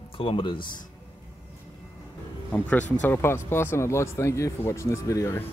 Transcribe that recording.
Kilometers. I'm Chris from Total Parts Plus, and I'd like to thank you for watching this video.